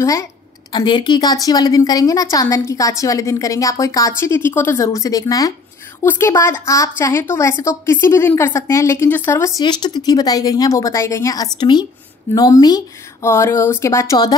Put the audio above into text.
जो है अंधेर की एकादशी वाले दिन करेंगे ना चांदन की एकादशी वाले दिन करेंगे। आपको एकादशी तिथि को तो जरूर से देखना है। उसके बाद आप चाहे तो वैसे तो किसी भी दिन कर सकते हैं, लेकिन जो सर्वश्रेष्ठ तिथि बताई गई है वो बताई गई है अष्टमी, नवमी और उसके बाद 14।